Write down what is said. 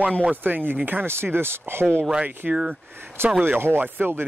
One more thing, you can kind of see this hole right here. It's not really a hole, I filled it